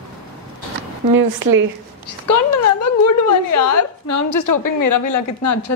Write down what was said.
Muesli. She's got another good one, yaar. Now I'm just hoping मेरा भी luck इतना अच्छा।